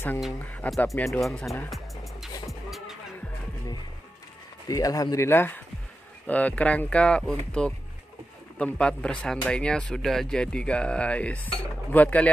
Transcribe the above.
Sang atapnya doang sana. Ini. Jadi alhamdulillah kerangka untuk tempat bersantainya sudah jadi guys. Buat kalian.